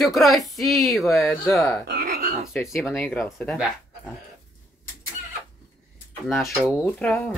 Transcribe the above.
Все красивое, да. А, все, Сима наигрался, да? Да. А. Наше утро.